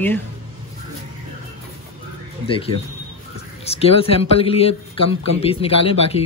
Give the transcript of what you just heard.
देखिए केवल सैंपल के लिए कम कम पीस निकालें, बाकी।